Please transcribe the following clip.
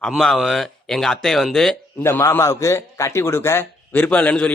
அம்மாவும் எங்கள் அத்தை வந்து இந்த மாமாவுக்கு கட்டி கொடுக்க விருப்பம் இல்லைன்னு சொல்லி.